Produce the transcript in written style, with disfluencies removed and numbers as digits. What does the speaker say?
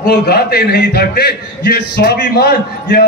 वो गाते नहीं थकते। ये स्वाभिमान, ये।